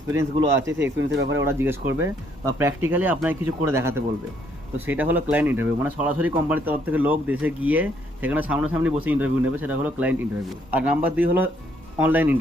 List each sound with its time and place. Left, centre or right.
0.1 s speech: centre
0.9 s speech: right
1.4 s speech: centre